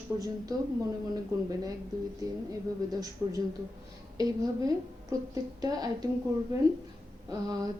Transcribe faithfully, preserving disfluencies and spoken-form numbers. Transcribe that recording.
পর্যন্ত মনে মনে গুনবেন, এক দুই তিন, এভাবে দশ পর্যন্ত। এইভাবে প্রত্যেকটা আইটেম করবেন।